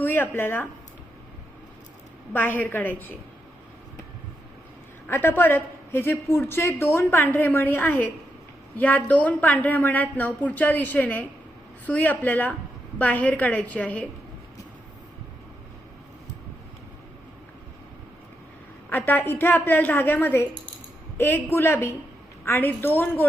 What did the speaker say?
सुई आपल्याला बाहेर काढायची. आता परत हे जे पुढचे दोन पांढरे मणी आहेत, या दोन पांढऱ्या मण्यातनं पुढच्या दिशेने सुई आपल्याला बाहेर काढायची आहे. आता इथे आपल्याला धाग्यामध्ये एक गुलाबी आणि दोन.